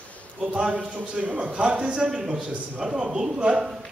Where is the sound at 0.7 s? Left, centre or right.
Right.